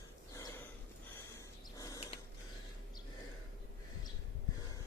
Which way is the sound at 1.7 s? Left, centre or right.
Centre.